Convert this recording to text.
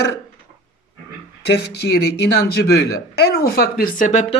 Tefkiri, inancı böyle. En ufak bir sebepten.